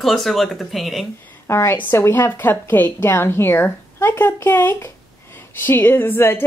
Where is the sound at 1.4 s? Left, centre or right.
Left.